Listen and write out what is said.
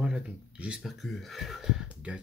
Voilà, donc j'espère que